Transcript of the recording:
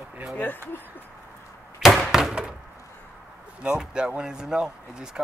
Okay, hold on. Nope, that one is a no. It just.